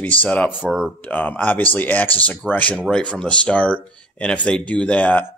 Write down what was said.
Be set up for obviously Axis aggression right from the start. And if they do that,